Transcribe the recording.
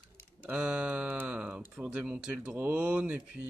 Pour démonter le drone et puis.